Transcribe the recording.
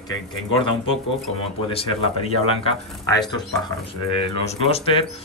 Que engorda un poco, como puede ser la perilla blanca, a estos pájaros. Los Gloster.